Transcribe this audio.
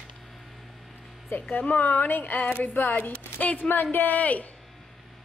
Say good morning, everybody. It's Monday.